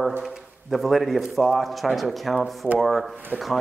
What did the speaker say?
the validity of thought, trying to account for the